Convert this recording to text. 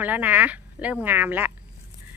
แล้วนะ เริ่มงามแล้ว